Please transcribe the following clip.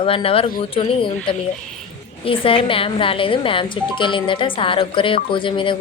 1 hour కూర్చొని ఉంటాం ఇక. ఈసారి మ్యామ్ రాలేదు, మ్యామ్ చుట్టుకెళ్ళిందట. సార్ ఒక్కరే పూజ మీద.